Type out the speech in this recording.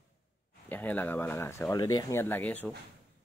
এখানে লাগাবা লাগা আছে, অলৰেডি এখিনি ইয়াত লাগি আছো।